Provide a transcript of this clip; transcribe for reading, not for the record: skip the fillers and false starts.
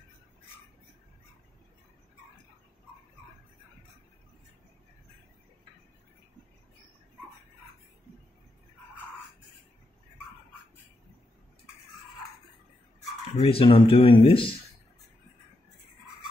The reason I'm doing this